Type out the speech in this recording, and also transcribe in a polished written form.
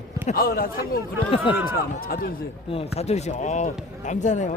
아우, 난 상공 그런 거 중요치 않아. 자존심. 자존심. 남자네.